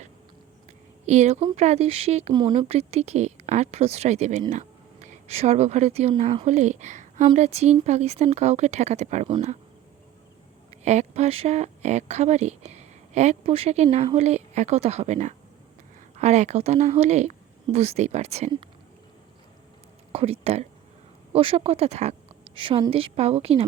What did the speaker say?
এরকম প্রাদেশিক মনোবৃত্তিকে আর প্রশ্রয় দেবেন না। সর্বভারতীয় না হলে আমরা চীন পাকিস্তান কাউকে ঠেকাতে পারবো না। এক ভাষা, এক খাবারে, এক পোশাকে না হলে একতা হবে না, আর একতা না হলে বুঝতেই পারছেন। খরিদ্দার, ওসব কথা থাক, সন্দেশ পাবো কি না?